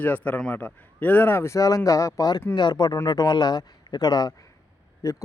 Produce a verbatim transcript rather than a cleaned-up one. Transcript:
చేస్తారనమాట. ఏదైనా విశాలంగా పార్కింగ్ ఏర్పాటు ఉండటం వల్ల ఇక్కడ ఎక్కువ.